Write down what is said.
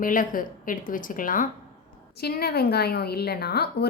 மிளகு எடுத்து வச்சுக்கலாம். சின்ன வெங்காயம் இல்லைன்னா ஒரு